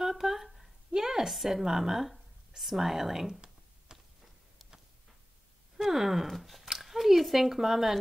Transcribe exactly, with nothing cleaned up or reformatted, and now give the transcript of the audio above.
Papa? Yes, said Mama, smiling. Hmm, how do you think Mama and